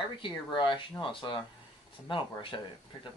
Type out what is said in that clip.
Barbecue brush. No, it's a metal brush I picked up.